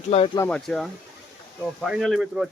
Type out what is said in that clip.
એટલામાં જ છે આ. તો ફાઇનલી મિત્રો.